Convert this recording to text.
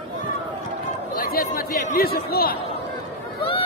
Молодец, Матвей, ближе, Фло!